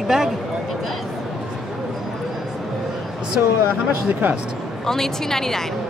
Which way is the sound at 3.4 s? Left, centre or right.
Right.